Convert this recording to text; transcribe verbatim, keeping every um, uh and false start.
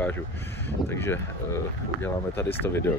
Takže uh, uděláme tady to video.